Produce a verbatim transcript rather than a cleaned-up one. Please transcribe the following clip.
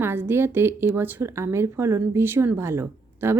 মাজদিয়াতে এবছর আমের ফলন ভীষণ ভালো। তবে।